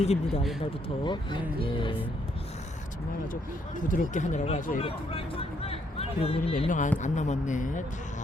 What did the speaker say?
얘기입니다. 옛날부터. 예. 정말 아주 부드럽게 하느라고 아주 이렇게. 그러고 보니 몇 명 안 남았네. 다.